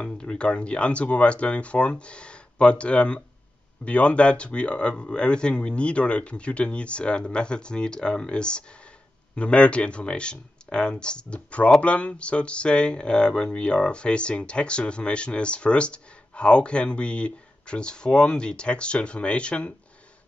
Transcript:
Regarding the unsupervised learning form. But beyond that, everything we need or the computer needs and the methods need is numerical information. And the problem, so to say, when we are facing textual information is first, how can we transform the textual information